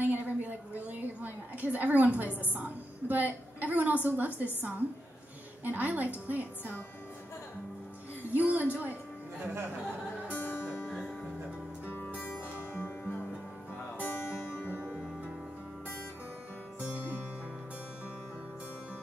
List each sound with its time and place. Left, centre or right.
0.0 s a sound: right
2.5 s a woman's voice: right
8.3 s a woman's voice: right
10.7 s music: centre
12.0 s music: left
14.8 s music: right